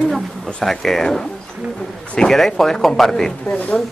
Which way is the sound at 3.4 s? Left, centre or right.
Left.